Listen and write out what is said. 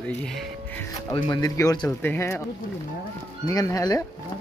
अभी मंदिर की ओर चलते हैं। नहीं करना है।